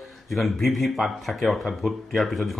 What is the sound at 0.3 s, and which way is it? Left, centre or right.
Speech, centre.